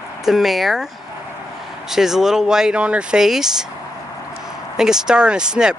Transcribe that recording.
The mare. She has a little white on her face. I think a star and a snip.